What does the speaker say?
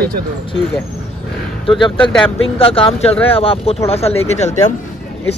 ठीक है, तो जब तक डैम्पिंग का काम चल रहा है अब आपको थोड़ा सा लेके चलते हैं हम इस।